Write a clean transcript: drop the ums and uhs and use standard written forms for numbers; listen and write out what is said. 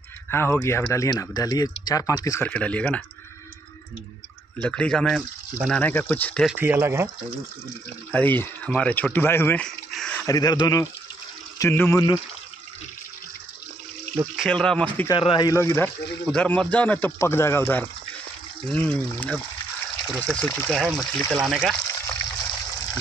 हाँ हो गया, अब डालिए ना, अब डालिए, 4-5 पीस करके डालिएगा ना। लकड़ी का मैं बनाने का कुछ टेस्ट ही अलग है। अरे हमारे छोटू भाई हुए, और इधर दोनों चुन्नू मुन्नू लोग खेल रहा, मस्ती कर रहा है ये लोग। इधर उधर मत जाओ ना तो पक जाएगा उधर। अब प्रोसेस हो चुका है मछली चलाने का।